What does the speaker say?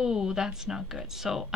Oh, that's not good. So